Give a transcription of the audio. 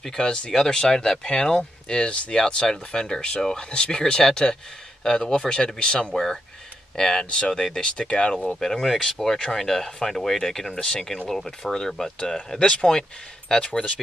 Because the other side of that panel is the outside of the fender, so the speakers had to, the woofers had to be somewhere, and so they stick out a little bit. I'm going to explore trying to find a way to get them to sink in a little bit further, but at this point, that's where the speakers.